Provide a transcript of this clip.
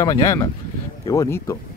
La mañana. Qué bonito.